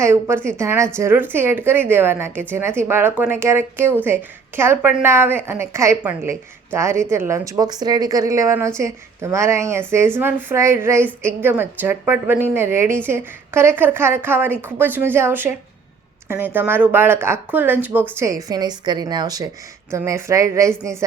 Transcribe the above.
ઉપરથી ધાણા જરૂરથી એડ કરી દેવાના, કે જેનાથી બાળકોને ક્યારેક કેવું થાય, ખ્યાલ પણ ના આવે અને ખાઈ પણ લે. તો આ રીતે lunch box ready કરી લેવાનો છે. તો મારા અહીંયા Schezwan fried rice એકદમ જ ઝટપટ બનીને રેડી છે. ખરેખર ખાવાની ખૂબ જ મજા આવશે અને તમારું બાળક આખું લંચ બોક્સ છે એ ફિનિશ કરીને આવશે. તો મેં ફ્રાઈડ રાઈસની